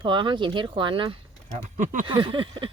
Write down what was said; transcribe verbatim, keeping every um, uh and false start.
พอเฮากินเฮ็ดขอนเนาะ ครับ